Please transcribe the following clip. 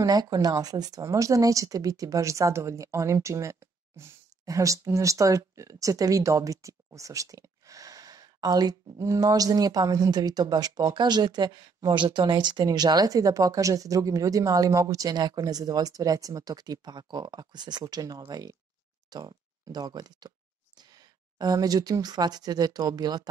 Neko nasledstvo, možda nećete biti baš zadovoljni onim čime što ćete vi dobiti u suštini. Ali možda nije pametno da vi to baš pokažete, možda to nećete ni želeti da pokažete drugim ljudima, ali moguće je neko nezadovoljstvo recimo tog tipa ako se slučajno to dogodi tu. Međutim, shvatite da je to bila